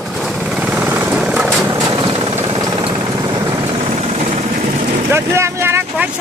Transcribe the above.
দেখি আমি আর এক ভাই।